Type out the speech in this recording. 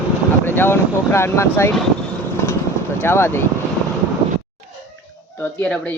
આપણે જવાનું ખોખરા હનુમાન સાઈડ, તો જવા દઈએ. તો અત્યારે આપણે.